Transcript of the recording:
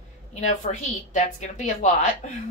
You know, for heat, that's going to be a lot.